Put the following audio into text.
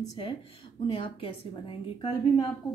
है उन्हें आप कैसे बनाएंगे। कल भी मैं आपको।